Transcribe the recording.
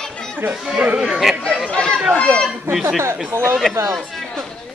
Music. Below the belt.